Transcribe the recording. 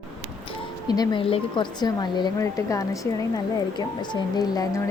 ഇതിന്റെ മുകളിലേക്ക് കുറച്ച് മല്ലിയിലയും കൂടെ ഇട്ട് ഗാർണിഷ് ചെയ്യണമെങ്കിൽ നല്ലതായിരിക്കും. പക്ഷേ എന്റെ ഇല്ലാഞ്ഞതുകൊണ്ട്.